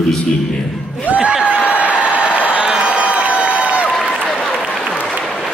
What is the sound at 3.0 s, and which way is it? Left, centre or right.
Crowd, right.